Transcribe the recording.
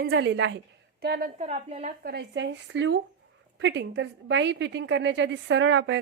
झालेला आहे. त्यानंतर आपल्याला करायचं आहे स्लीव फिटिंग. तर बाही फिटिंग करण्याच्या आधी सरळ आपण.